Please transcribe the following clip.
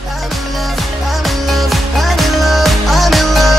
I'm in love, I'm in love, I'm in love, I'm in love.